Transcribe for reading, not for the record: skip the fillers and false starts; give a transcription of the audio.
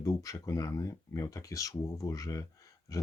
Był przekonany, miał takie słowo, że